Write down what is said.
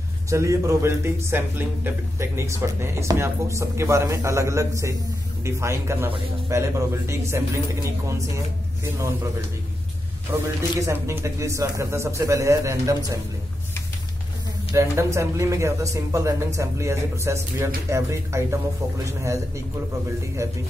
चलिए probability sampling techniques पढ़ते हैं। इसमें आपको सबके बारे में अलग अलग से डिफाइन करना पड़ेगा। पहले प्रोबेबिलिटी की सैम्पलिंग टेक्निक कौन सी है, फिर नॉन प्रोबेबिलिटी की। प्रोबेबिलिटी की sampling technique start करते हैं। सबसे पहले है random sampling. Random sampling में क्या होता है, simple random sampling as a process where the every item of population has equal probability having।